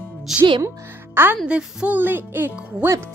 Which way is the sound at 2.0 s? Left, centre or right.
Right.